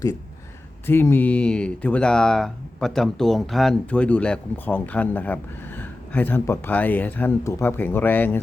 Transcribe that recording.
สิทธิ์ ที่มีเทวดาประจำตัวของท่านช่วยดูแลคุ้มครองท่านนะครับ ให้ท่านปลอดภัย ให้ท่านสุขภาพแข็งแรงให้